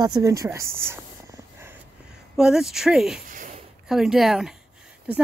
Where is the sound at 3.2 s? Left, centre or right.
Right.